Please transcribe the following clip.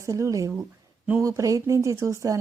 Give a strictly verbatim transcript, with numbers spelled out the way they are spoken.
లేవు. నువ్వు ప్రయత్నించి చూస్తాను.